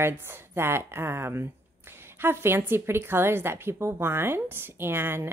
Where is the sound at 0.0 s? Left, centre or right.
Right.